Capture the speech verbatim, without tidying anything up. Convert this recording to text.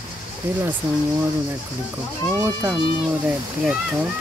Bila sam u moru nekoliko puta, more je pretoplo.